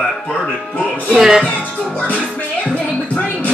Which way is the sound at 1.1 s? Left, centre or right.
Centre.